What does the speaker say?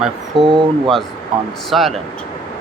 My phone was on silent.